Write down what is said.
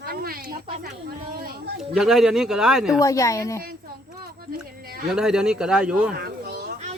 อยากได้เดี๋ยวนี้ก็ได้เนี่ย ตัวใหญ่เนี่ย อยากได้เดี๋ยวนี้ก็ได้อยู่